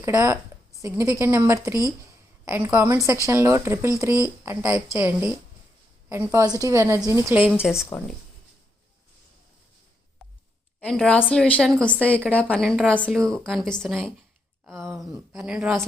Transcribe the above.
ఇక్కడ significant number 3 and comment సెక్షన్లో 333 అని టైప్ చేయండి అండ్ పాజిటివ్ ఎనర్జీని క్లెయిమ్ చేసుకోండి. అండ్ రాసుల విషయానికి వస్తే ఇక్కడ 12 రాసులు కనిపిస్తున్నాయి. 12 రాసులు.